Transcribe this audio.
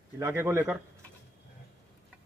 इलाके को लेकर।